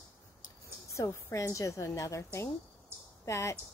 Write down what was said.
So fringe is another thing that